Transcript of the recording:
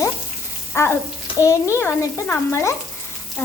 ഇനി വന്നിട്ട് നമ്മൾ.